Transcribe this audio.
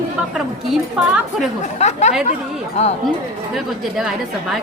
김밥 그러면 김밥 그러고 애들이 응? 그리고 이제 내가 이랬어.